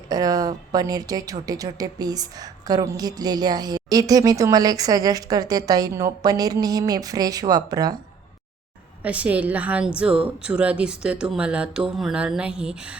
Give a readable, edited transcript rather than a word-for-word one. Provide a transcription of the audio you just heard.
पनीरचे छोटे छोटे पीस करून घेतलेले आहे. इथे मी तुम्हाला एक सजेस्ट करते ताईंनो, पनीर नेहमी फ्रेश वापरा. असे लहान जो चुरा दिसतोय तुम्हाला तो होणार नाही.